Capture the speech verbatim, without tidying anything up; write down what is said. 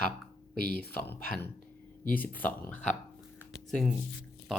ครับ ปี สองพันยี่สิบสอง นะครับ ซึ่งตอน